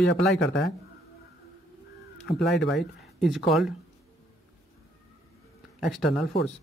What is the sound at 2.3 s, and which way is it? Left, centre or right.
Speech, centre.